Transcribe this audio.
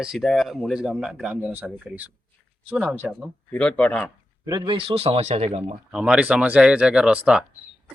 સીધા મુલેજ ગામના ગ્રામજનો સાથે કરીશું. શું નામ છે આપનું? ફિરોજ પઠાણ. ફિરોજભાઈ, શું સમસ્યા છે ગામમાં? અમારી સમસ્યા એ છે કે રસ્તા.